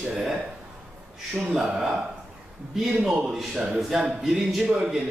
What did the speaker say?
Şunlara bir nolu dişler diyoruz. Yani birinci bölgenin.